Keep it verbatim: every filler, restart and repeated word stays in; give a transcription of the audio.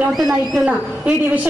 മുന്നോട്ട് നയിക്കുന്ന ഈ ഡിവിഷൻ.